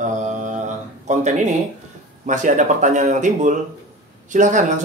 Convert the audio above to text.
konten ini masih ada pertanyaan yang timbul, silahkan langsung.